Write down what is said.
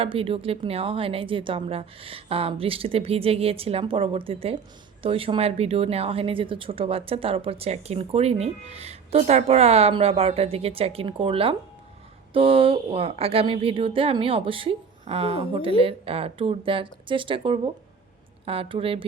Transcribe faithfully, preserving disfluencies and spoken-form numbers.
Video clip নেওয়া হয় নাই, যেহেতু আমরা বৃষ্টিতে ভিজে গিয়েছিলাম পরবর্তীতে, তো ওই সময় আর ভিডিও নেওয়া হয়নি, যেহেতু ছোটো বাচ্চা, তার উপর চেক ইন করিনি। তো তারপর আমরা বারোটার দিকে চেক ইন করলাম। তো আগামী ভিডিওতে আমি অবশ্যই হোটেলের ট্যুর দেওয়ার চেষ্টা করব, ট্যুরের।